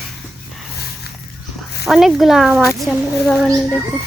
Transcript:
অনেকগুলো আম আছে আমাদের বাগানে, দেখো।